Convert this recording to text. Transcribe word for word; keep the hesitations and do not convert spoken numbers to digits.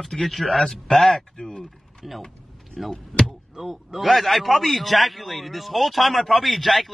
Have to get your ass back, dude. No, no, no, no, no. Guys, I probably no, ejaculated. This whole time I probably ejaculated.